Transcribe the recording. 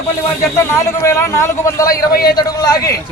వారి జత 4425 అడుగులు లాగి.